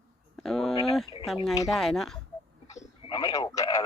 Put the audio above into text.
เออทำไงได้เนาะ มันไม่ถูกอะ